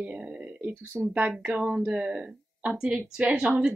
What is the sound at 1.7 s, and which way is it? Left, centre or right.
Speech, centre.